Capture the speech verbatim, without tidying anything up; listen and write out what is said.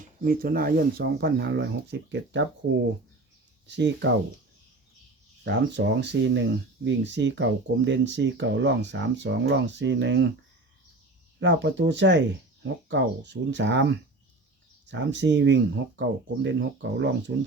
มิถุนายน สองพันห้าร้อยหกสิบเจ็ด จับคู่ สี่เก้า สามสอง สี่หนึ่ง วิ่งสี่เก้ากลมเด่นสี่เก้าล่องสามสองล่องสี่หนึ่ง ลาวประตูชัยหกเก้าศูนย์สาม สามสี่วิ่งหกเก้ากลมเด่นหกเก้าล่องศูนย์